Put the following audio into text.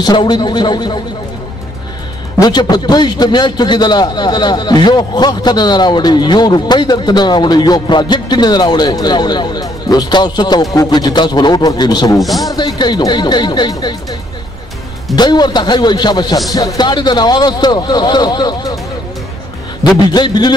راوړي. نو چې په 22 میاشتو کې دلا یو خښته نه راوړي، یو روپۍ درته نه راوړي، یو پروجیکټ نه راوړي، نو تاسو څه توقع کوئ چې تاسو ول ووټ ورکړئ نو څه به وکړي؟ کار دی کوي. نو دی ورته ښایي، وایي شابه چل تاړي د نه واغسته، د بجلۍ بلونه.